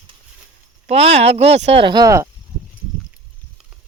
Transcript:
પણ અઘોસર હ.